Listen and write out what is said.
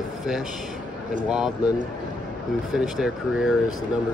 Fish and Wildmon, who finished their career as the number